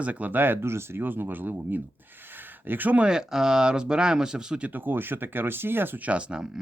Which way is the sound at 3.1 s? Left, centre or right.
Centre.